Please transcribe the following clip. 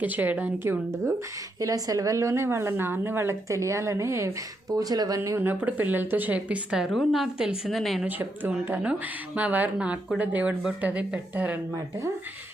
చేయడానికి ఉండదు. ఇలా సెలవుల్లోనే వాళ్ళ నాన్న వాళ్ళకి తెలియాలని పూజలు అవన్నీ ఉన్నప్పుడు పిల్లలతో చేపిస్తారు. నాకు తెలిసింది నేను చెప్తూ ఉంటాను. మా వారు నాకు కూడా దేవుడి బొట్టు అది పెట్టారనమాట.